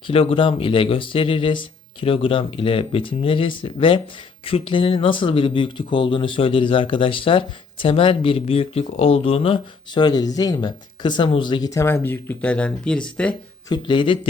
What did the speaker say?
Kilogram ile gösteririz. Kilogram ile betimleriz ve kütlenin nasıl bir büyüklük olduğunu söyleriz arkadaşlar. Temel bir büyüklük olduğunu söyleriz, değil mi? Kısa muzdaki temel büyüklüklerden birisi de kütleydi.